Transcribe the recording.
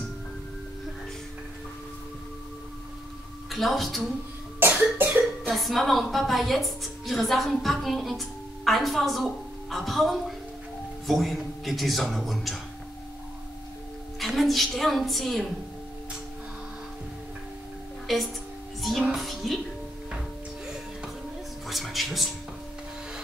Glaubst du, dass Mama und Papa jetzt ihre Sachen packen und einfach so abhauen? Wohin geht die Sonne unter? Kann man die Sterne zählen? Ist 7 viel? Wo ist mein Schlüssel?